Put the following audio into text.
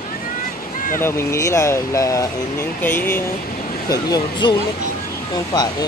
Ban đầu mình nghĩ là những cái kiểu như là giun ấy, không phải.